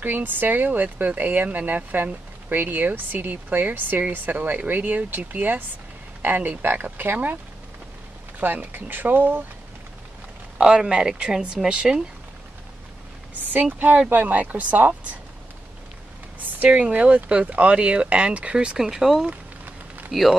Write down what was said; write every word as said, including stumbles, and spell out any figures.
Screen stereo with both A M and F M radio, C D player, Sirius satellite radio, G P S, and a backup camera. Climate control, automatic transmission, sync powered by Microsoft, steering wheel with both audio and cruise control. You